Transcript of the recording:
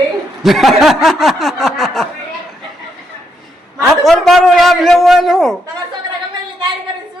આ પરબારો લાભ લેવો એનો. તમારા છોકરા ગમે એટલી તાળી કરીને.